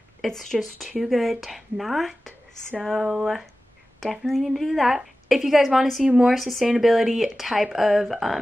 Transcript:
It's just too good to not, so definitely need to do that. If you guys want to see more sustainability type of